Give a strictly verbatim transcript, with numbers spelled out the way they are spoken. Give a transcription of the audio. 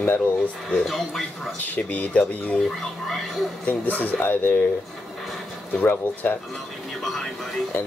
Metals, the Chibi W. I think this is either the Revoltech and